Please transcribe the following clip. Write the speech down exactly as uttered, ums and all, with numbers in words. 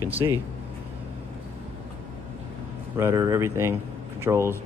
Can see rudder, everything, controls.